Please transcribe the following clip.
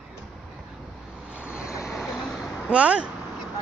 What?